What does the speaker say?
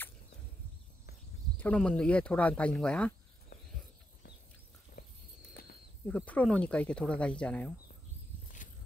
저놈은 왜 돌아다니는 거야? 이거 풀어놓으니까 이렇게 돌아다니잖아요.